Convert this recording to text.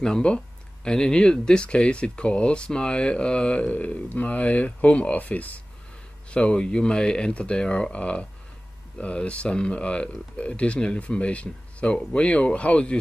Number, and in here, in this case, it calls my home office. So you may enter there some additional information. So how you